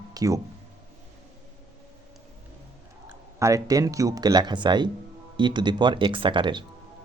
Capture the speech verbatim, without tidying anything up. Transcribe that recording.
Cube. আর এই ten কিউবকে লেখা যায় e to the power x আকারের।